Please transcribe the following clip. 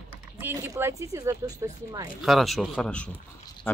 Деньги платите за то, что снимаете. Хорошо, хорошо.